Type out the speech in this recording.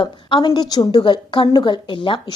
അവന്റെ ചുണ്ടുകൾ, കണ്ണുകൾ എല്ലാം.